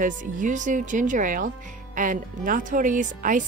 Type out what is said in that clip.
Yuzu ginger ale and Natori's ice